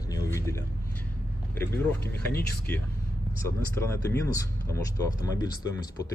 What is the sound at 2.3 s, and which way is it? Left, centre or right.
Speech, left.